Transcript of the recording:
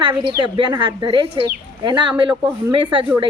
આવી રીતે અભિયાન હાથ ધરે છે એના અમે લોકો હંમેશા જોડે.